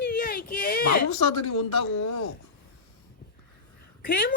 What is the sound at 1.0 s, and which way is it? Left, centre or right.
Speech, left.